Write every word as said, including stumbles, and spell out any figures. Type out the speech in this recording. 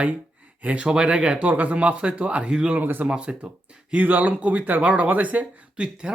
হে সবাই রেগে তোর কাছে মাপ চাইতো আর হিরো আলমের কাছে মাপ চাইতো। হিরো আলম কবিতার বারোটা বাজাইছে, তুই তেরো।